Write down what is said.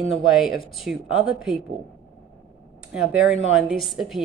In the way of two other people. Now, bear in mind, this appears.